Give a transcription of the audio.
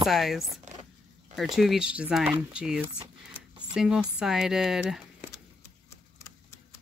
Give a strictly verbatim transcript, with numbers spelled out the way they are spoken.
Size, or two of each design. Jeez. Single-sided.